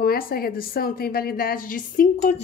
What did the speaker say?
Essa redução tem validade de 5